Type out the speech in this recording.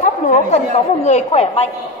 Thóc lúa cần có một người khỏe mạnh.